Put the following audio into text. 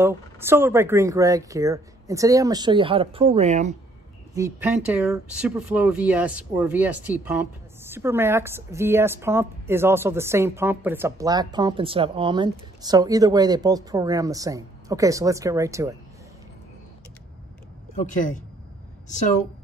Solar by Green Greg here, and today I'm going to show you how to program the Pentair Superflo VS or VST pump. Supermax VS pump is also the same pump, but it's a black pump instead of almond. So either way, they both program the same. Okay, so let's get right to it. Okay, so